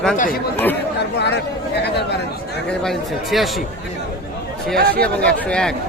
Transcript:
ভাঙতে। তারপর আর 1000 বাড়াচ্ছি। 1000 বাড়িয়েছে, 86, 86 এবং 101।